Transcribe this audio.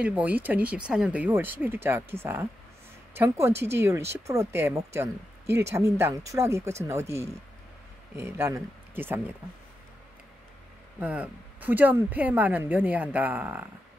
일보 2024년도 6월 11일자 기사. 정권 지지율 10%대 목전, 1자민당 추락의 끝은 어디? 라는 기사입니다. 부전패만은 면해야 한다.